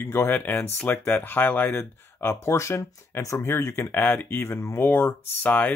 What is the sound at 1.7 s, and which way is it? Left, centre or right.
Speech, left.